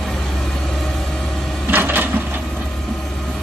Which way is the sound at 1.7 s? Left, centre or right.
Right.